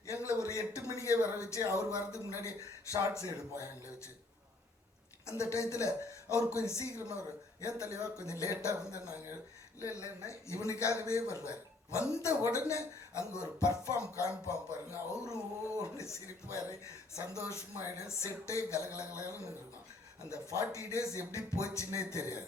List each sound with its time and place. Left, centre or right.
0.1 s a sound: left
2.4 s speech: left
5.2 s speech: left
20.3 s speech: left